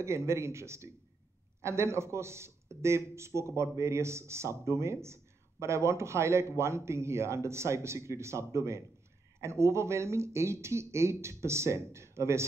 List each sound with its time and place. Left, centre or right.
0.0 s a man's voice: right